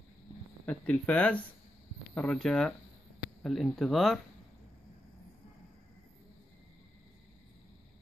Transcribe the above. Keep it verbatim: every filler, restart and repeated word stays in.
التلفاز. الرجاء الانتظار.